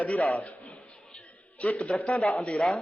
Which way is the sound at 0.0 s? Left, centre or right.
Left.